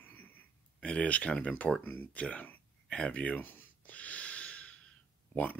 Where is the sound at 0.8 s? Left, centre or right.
Left.